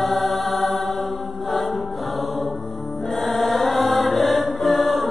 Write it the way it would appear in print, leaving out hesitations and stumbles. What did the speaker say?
Khẩn cầu mẹ đến cứu.